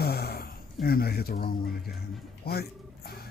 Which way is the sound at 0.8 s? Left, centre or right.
Left.